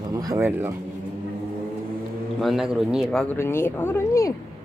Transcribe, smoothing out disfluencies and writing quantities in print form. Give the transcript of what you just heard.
Vamos a verlo. Van a gruñir, va a gruñir, va a gruñir.